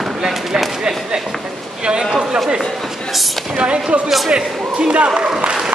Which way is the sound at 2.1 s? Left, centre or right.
Right.